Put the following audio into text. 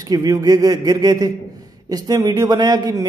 इसके व्यू गिर गए थे। इसने वीडियो बनाया कि।